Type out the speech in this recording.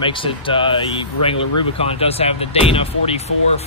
Makes it a Wrangler Rubicon. It does have the Dana 44